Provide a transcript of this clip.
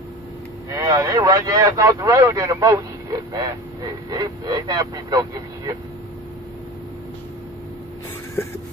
Yeah, they run your ass off the road in the most shit, man. Hey, damn people don't give a shit.